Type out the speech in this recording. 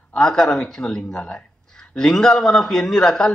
ఆకారం ఇచ్చిన లింగాలు. లింగాలు మనకు ఎన్ని రకాల.